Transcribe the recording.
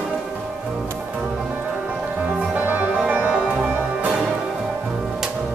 (no speech)